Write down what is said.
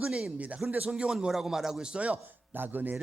나그네입니다. 그런데 성경은 뭐라고 말하고 있어요? 나그네를.